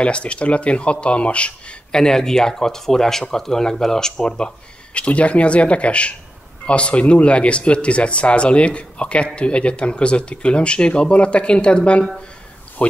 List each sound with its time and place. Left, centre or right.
0.0 s speech: left
4.9 s speech: left